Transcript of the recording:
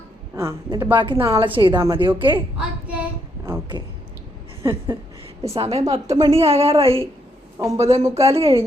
ആ, എന്നിട്ട് ബാക്കി നാളെ ചെയ്താൽ മതി. ഓക്കെ? ഓക്കെ. സമയം 10 മണിയാകാറായി, 9:45 കഴിഞ്ഞു.